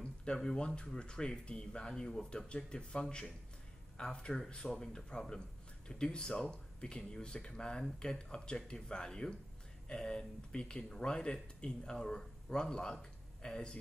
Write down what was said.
That we want to retrieve the value of the objective function after solving the problem. To do so, we can use the command getObjectiveValue, and we can write it in our run log as you